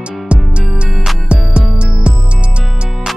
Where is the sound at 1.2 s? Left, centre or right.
Right.